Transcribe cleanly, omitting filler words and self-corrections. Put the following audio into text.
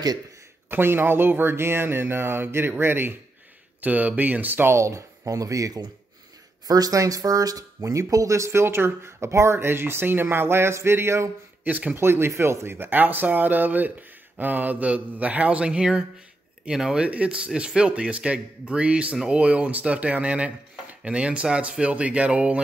It clean all over again and get it ready to be installed on the vehicle. First things first, when you pull this filter apart, as you've seen in my last video, it's completely filthy. The outside of it, the housing here, you know, it's filthy. It's got grease and oil and stuff down in it, and the inside's filthy, got oil.